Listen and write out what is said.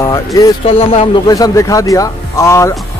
ये stall number हम location दिखा दिया। और